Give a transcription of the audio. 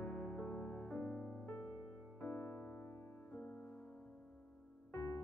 (no speech)